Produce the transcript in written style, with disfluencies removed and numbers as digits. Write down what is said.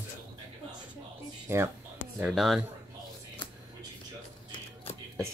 Yep, they're done.